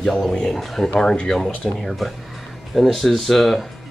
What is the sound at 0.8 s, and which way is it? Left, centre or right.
Speech, left.